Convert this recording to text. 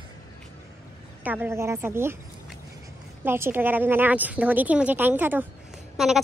Towel वगैरह सभी है, बेडशीट वगैरह भी मैंने आज धो दी थी, मुझे टाइम था तो मैंने कहा।